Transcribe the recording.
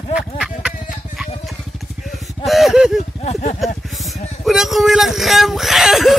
Udah aku bilang rem, rem.